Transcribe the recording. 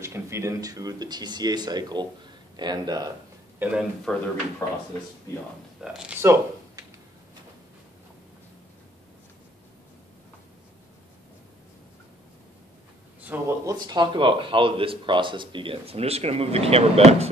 Which can feed into the TCA cycle and then further be processed beyond that. So let's talk about how this process begins. I'm just going to move the camera back.